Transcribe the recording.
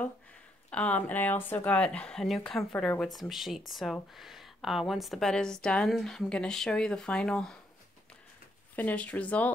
And I also got a new comforter with some sheets. So once the bed is done, I'm going to show you the final finished result.